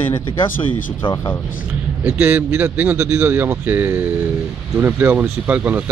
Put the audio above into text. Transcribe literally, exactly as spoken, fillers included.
En este caso y sus trabajadores. Es que, mira, tengo entendido, digamos, que, que un empleado municipal cuando está